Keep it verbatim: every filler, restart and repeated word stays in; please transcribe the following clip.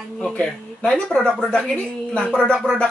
Oke. Nah, ini produk-produk ini, nah produk-produk.